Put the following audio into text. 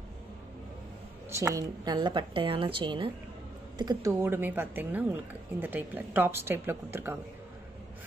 Chain நல்ல பட்டையான chain. இதுக்கு தோடுமே பார்த்தீங்கன்னா உங்களுக்கு இந்த டைப்பில் டாப்ஸ் டைப்பில் கொடுத்துருக்காங்க.